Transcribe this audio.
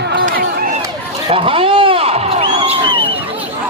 ఆహా!